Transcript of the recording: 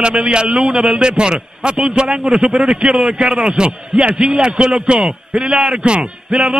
La media luna del Depor, apuntó al ángulo superior izquierdo de Cardoso y allí la colocó en el arco de la.